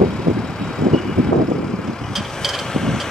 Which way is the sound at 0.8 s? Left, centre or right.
Centre.